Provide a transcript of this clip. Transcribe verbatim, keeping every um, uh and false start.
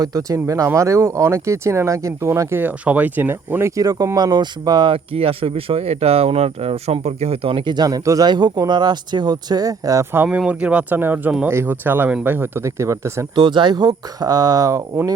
হয়তো চিনবেন, আমারেও অনেকেই চিনে না, কিন্তু ওনাকে সবাই চিনে। উনি কিরকম মানুষ বা কি আসল বিষয় এটা ওনার আহ, সম্পর্কে হয়তো অনেকেই জানেন। তো যাই হোক, ওনারা আসছে হচ্ছে ফার্মি মুরগির বাচ্চা নেওয়ার জন্য। এই হচ্ছে আলামিন ভাই, হয়তো দেখতে পারতেছেন। তো যাই হোক, আহ, উনি।